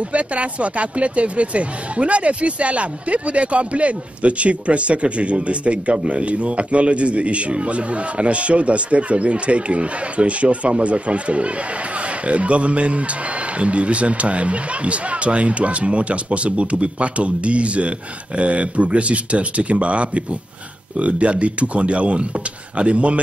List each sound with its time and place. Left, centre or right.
0.1 s speech: right